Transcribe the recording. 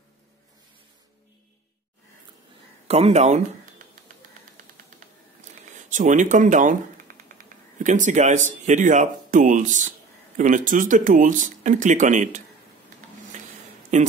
Come down. So when you come down, you can see guys, here you have tools. You're going to choose the tools and click on it. In